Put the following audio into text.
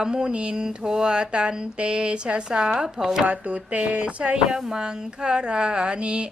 munindo, tantejasā bhavatu te jayamaṅgalāni.